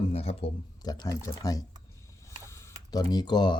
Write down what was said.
นะครับผมจัดให้จัดให้ ตอนนี้ก็